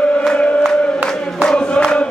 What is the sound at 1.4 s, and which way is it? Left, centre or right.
Chant, centre.